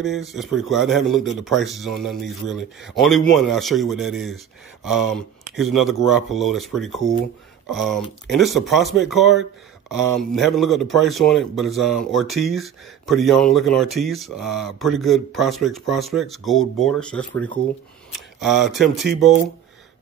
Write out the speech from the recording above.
Is. It's pretty cool. I haven't looked at the prices on none of these really. Only one, and I'll show you what that is. Here's another Garoppolo that's pretty cool. And this is a prospect card. Haven't looked up the price on it, but it's Ortiz. Pretty young looking Ortiz. Pretty good prospects. Gold border, so that's pretty cool. Tim Tebow.